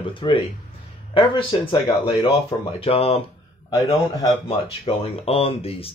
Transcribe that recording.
Number 3, ever since I got laid off from my job, I don't have much going on these